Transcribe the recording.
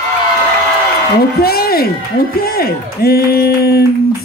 Okay. And.